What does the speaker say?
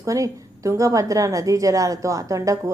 తుంగభద్ర నదీ జలాలతో ఆ తొండకు